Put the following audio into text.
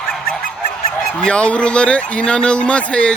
Yavruları inanılmaz heyecanlı.